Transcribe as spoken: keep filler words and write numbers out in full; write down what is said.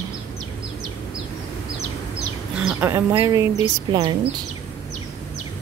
I'm admiring this plant.